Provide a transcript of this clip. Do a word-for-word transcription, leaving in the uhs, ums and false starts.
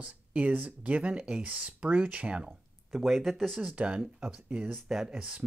Is given a sprue channel. The way that this is done is that a small